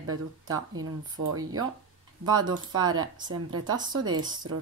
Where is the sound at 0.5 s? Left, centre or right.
Right.